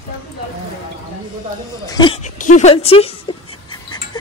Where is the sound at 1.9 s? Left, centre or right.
Centre.